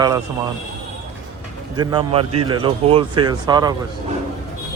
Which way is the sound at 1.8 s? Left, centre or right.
Centre.